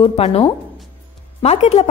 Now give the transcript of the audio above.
பண்ணும். மார்க்கெட்டில்.